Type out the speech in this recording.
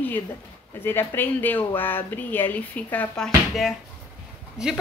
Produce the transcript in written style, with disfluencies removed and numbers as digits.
Mas ele aprendeu a abrir e ali fica a parte de